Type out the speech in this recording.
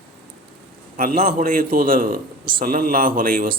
அல்லாஹுடைய தூதர் ஸல்லல்லாஹு அலைஹி.